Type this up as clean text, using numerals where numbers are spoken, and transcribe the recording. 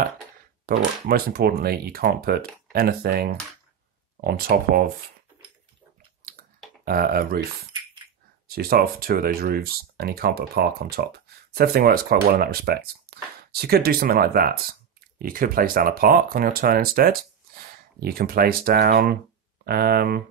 But most importantly, you can't put anything on top of a roof. So you start off with two of those roofs and you can't put a park on top. So everything works quite well in that respect. So you could do something like that. You could place down a park on your turn instead. You can place down